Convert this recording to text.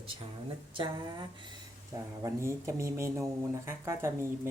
เช้านะจ๊ะ จ้าวันนี้จะมีเมนูนะคะ ก็จะมีเม